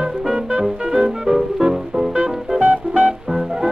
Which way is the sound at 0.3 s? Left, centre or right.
Right.